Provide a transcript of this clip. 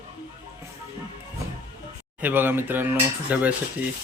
हे बघा मित्रांनो, डब्यासाठी.